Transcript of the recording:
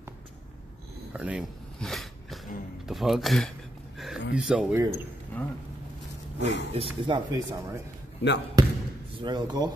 Her name. The fuck? He's so weird. All right. Wait, it's not a FaceTime, right? No. This is a regular call?